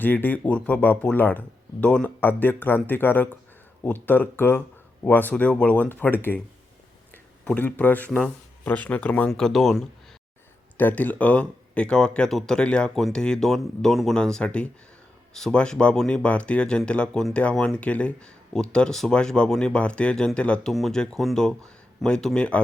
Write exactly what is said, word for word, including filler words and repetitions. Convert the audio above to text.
G D उर्फ बापू लाड. दोन आद्य क्रांतिकारक. उत्तर क वासुदेव बळवंत फडके. पुढील प्रश्न, प्रश्न क्रमांक दोन. त्यातील अ एका वाक्यात उत्तरे लिहा, कोणतेही दोन, दोन गुणांसाठी. सुभाषबाबूंनी भारतीय जनतेला कोणते आवाहन केले? उत्तर, सुभाषबाबूंनी भारतीय जनतेला तुम मुझे खून दो, मैं तुम्हें.